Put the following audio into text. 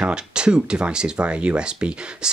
Charge two devices via USB-C.